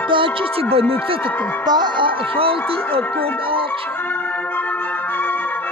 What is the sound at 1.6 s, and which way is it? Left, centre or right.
Speech, right.